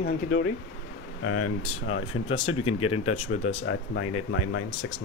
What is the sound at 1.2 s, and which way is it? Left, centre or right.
Speech, left.